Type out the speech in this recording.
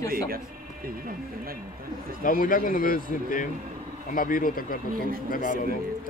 Véget. Így van. Na amúgy megmondom őszintén, ha már bírót akartatok, bevállalom.